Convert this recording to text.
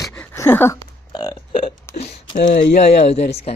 Yo, Dariska.